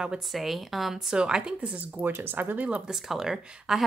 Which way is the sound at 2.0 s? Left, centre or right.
Right.